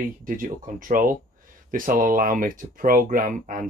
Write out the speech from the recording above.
Digital control. This will allow me to program and